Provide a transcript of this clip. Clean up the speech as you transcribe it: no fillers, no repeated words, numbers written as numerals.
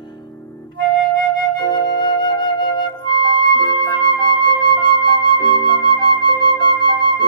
(no speech)